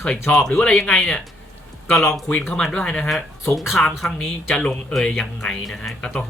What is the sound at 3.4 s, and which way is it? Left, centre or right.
Speech, centre.